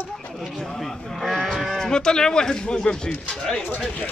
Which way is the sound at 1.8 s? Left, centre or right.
Centre.